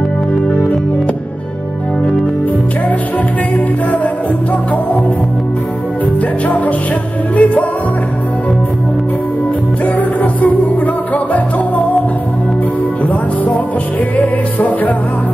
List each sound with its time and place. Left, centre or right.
3.5 s music: left
6.4 s music: left
9.9 s music: left
13.0 s music: left